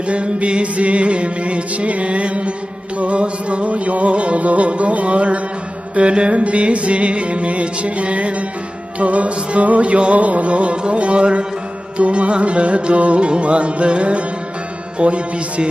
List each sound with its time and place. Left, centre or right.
0.1 s music: right